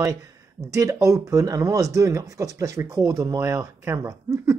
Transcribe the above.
I did open, and while I was doing it, I forgot to press record on my camera.